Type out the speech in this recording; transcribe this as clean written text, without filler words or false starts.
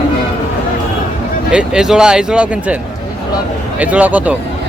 এই জোড়াও কিনছেন? এই জোড়া কত?